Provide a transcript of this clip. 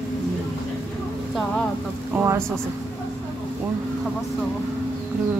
자, 나 어, 알았어, 알았어. 다 봤어. 그래, 그래.